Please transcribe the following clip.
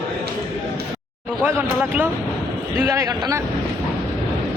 কয় ঘন্টা লাগলো? 2-2.5 ঘন্টা না?